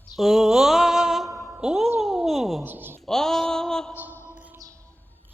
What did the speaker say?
O. O.